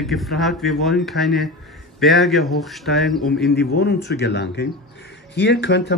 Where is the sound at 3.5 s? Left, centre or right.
Left.